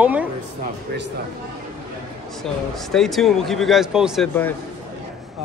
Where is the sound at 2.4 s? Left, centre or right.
Centre.